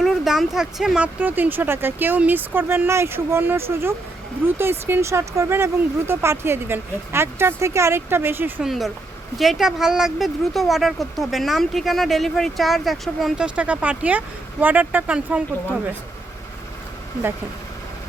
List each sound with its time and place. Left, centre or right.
0.0 s speech: centre
1.0 s speech: right
8.6 s speech: centre
13.4 s speech: centre